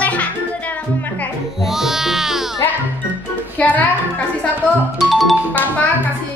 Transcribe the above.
Aku dalam memakai. Wow. Ya, Kiara kasih satu, Papa kasih.